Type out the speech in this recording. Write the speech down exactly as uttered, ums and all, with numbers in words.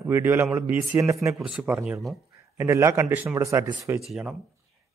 വീഡിയോയിൽ നമ്മൾ B C N എഫിനെ കുറിച്ച് പറഞ്ഞിരുന്നു. അതിന്റെ എല്ലാ കണ്ടീഷനും ഇവിടെ സാറ്റിസ്ഫൈ ചെയ്യണം.